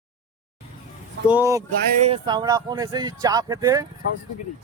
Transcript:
তো গায়েস, আমরা এখন এসেছি চা খেতে। সরস্বতী ব্রিজ।